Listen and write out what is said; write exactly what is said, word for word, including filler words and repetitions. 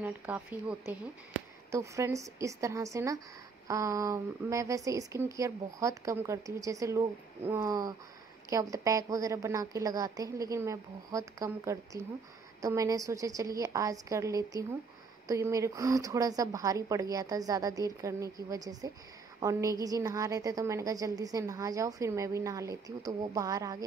Minute काफ़ी होते हैं। तो फ्रेंड्स इस तरह से ना आ, मैं वैसे स्किन केयर बहुत कम करती हूँ, जैसे लोग आ, क्या बोलते पैक वगैरह बना के लगाते हैं, लेकिन मैं बहुत कम करती हूँ। तो मैंने सोचा चलिए आज कर लेती हूँ। तो ये मेरे को थोड़ा सा भारी पड़ गया था ज़्यादा देर करने की वजह से। और नेगी जी नहा रहे थे तो मैंने कहा जल्दी से नहा जाओ फिर मैं भी नहा लेती हूँ। तो वो बाहर आ गए।